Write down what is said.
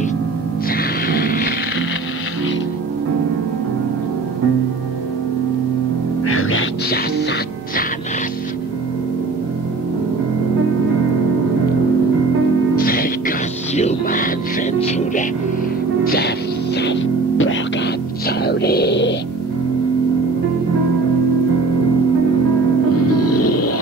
Take us humans into the depths of purgatory.